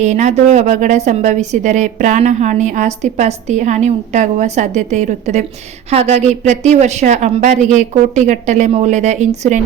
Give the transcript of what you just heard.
ಏನಾದರೂ ಅವಘಡ ಸಂಭವಿಸಿದರೆ ಪ್ರಾಣಹಾನಿ, ಆಸ್ತಿಪಾಸ್ತಿ ಹಾನಿ ಉಂಟಾಗುವ ಸಾಧ್ಯತೆ ಇರುತ್ತದೆ. ಹಾಗಾಗಿ ಪ್ರತಿ ವರ್ಷ ಅಂಬಾರಿಗೆ ಕೋಟಿಗಟ್ಟಲೆ ಮೌಲ್ಯದ ಇನ್ಸೂರೆನ್ಸ್.